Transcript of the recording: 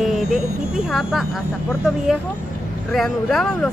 De Jipijapa hasta Portoviejo reanudaban los